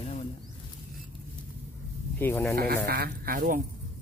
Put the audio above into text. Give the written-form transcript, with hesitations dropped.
นะวันนี้ พี่คนนั้นไม่มา ขาร่วง